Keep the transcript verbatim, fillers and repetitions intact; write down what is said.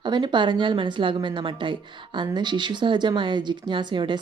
അവന് പറഞ്ഞാൽ മനസ്സിലാകുമെന്ന മട്ടായി. അന്ന് ശിശുസഹജമായ ജിജ്ഞാസയോടെ.